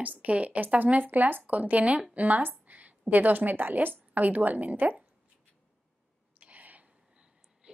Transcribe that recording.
Que estas mezclas contienen más de dos metales habitualmente.